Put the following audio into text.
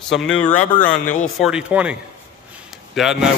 Some new rubber on the old 4020. Dad and I